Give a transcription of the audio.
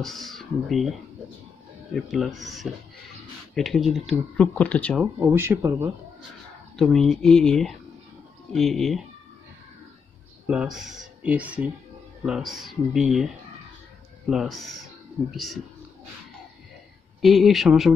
B A plus C, এটাকে যদি তুমি প্রুভ করতে চাও, অবশ্যই পারবা। তুমি A A A A plus AC plus B A plus BC, A A সমান।